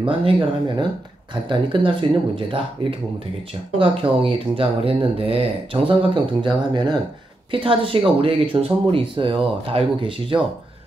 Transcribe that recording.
만 해결하면은 간단히 끝날 수 있는 문제다. 이렇게 보면 되겠죠. 정삼각형이 등장을 했는데 정삼각형 등장하면은 피터 아저씨가 우리에게 준 선물이 있어요. 다 알고 계시죠?